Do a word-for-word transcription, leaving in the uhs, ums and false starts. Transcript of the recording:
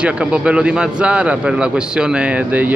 A Campobello di Mazara per la questione degli